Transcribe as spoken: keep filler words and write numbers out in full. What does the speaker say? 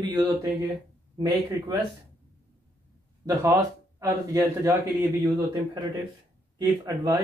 भी यूज़ होते हैं ये। मेक रिक्वेस्ट, दरख्वास्त, अर्ज या इल्तजा के लिए भी यूज़ होते हैं imperative. Give advice.